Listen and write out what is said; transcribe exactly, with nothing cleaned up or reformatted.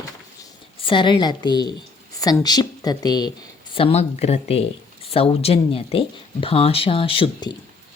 ಸರಳತೆ, ಸಂಕ್ಷಿಪ್ತತೆ, ಸಮಗ್ರತೆ, ಸೌಜನ್ಯತೆ, ಭಾಷಾಶುದ್ಧಿ.